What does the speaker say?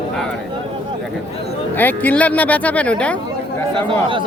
এই কিনলেন না বেচাবেন ওইটা?